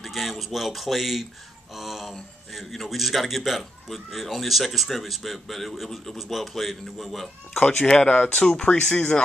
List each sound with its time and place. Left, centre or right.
0.0 s a man's voice: centre
1.7 s a sound: centre
2.5 s a man's voice: centre
7.5 s speech: left
7.8 s speech: centre
8.9 s speech: left